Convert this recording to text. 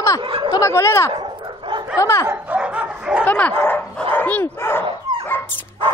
Toma, toma, colega. Toma. Toma.